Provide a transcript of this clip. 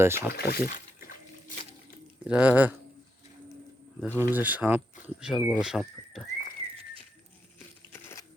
সাপটাকে এরা দেখুন যে সাপ, বিশাল বড় সাপ একটা।